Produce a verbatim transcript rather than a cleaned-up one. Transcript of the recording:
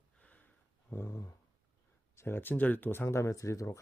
어, 제가 친절히 또 상담해 드리도록.